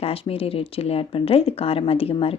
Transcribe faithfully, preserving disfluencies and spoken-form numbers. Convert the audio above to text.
Kashmiri red chilli add பண்ணுறேன். இது காரம் அதிகமாக.